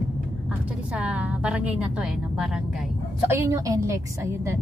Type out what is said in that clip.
Actually, sa barangay na to eh, no? Barangay. So, ayun yung NLEX. Ayun.